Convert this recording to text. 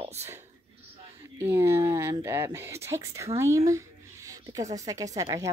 And it takes time because, like I said, I have